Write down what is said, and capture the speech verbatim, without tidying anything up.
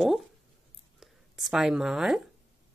Zweimal.